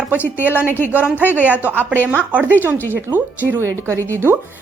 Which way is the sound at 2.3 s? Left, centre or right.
Right.